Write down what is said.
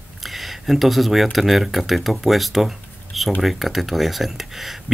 Entonces voy a tener cateto opuesto sobre cateto adyacente.